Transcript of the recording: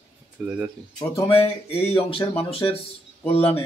প্রথমে এই অংশের মানুষের কল্যাণে।